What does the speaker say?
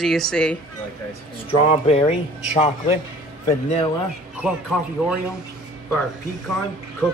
Do you see? Strawberry, chocolate, vanilla, coffee Oreo, bar pecan,